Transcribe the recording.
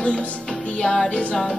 Loose, the art is on.